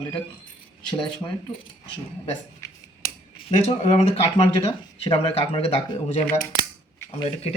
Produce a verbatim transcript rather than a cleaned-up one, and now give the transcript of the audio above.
এটা সেলাইয়ের সময় একটু অসুবিধা হয়। ব্যাস, দেখেছো? এবার আমাদের কাটমার্ক যেটা, সেটা আমরা কাটমার্কের দাগ অনুযায়ী আমরা আমরা এটা কেটে।